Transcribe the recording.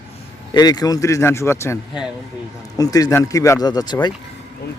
এর কি 29 ধান শুকাচ্ছেন? হ্যাঁ, 29 ধান। 29 ধান কি বাজার যাচ্ছে ভাই?